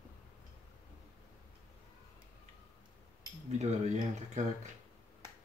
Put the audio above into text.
Vidaları yerine takarak.